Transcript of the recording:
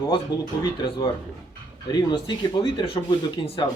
У вас було повітря зверху. Рівно стільки повітря, щоб ви до кінця.